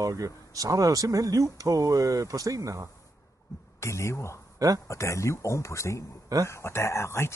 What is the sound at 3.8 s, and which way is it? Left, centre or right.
Speech, left.